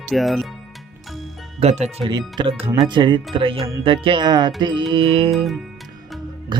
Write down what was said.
గత చరిత్ర ఘన చరిత్ర ఎంత ఖ్యాతి.